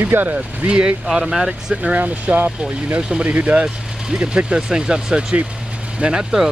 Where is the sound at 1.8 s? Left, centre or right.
Right.